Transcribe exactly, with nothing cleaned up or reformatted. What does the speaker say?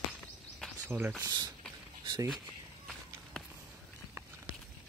So let's see.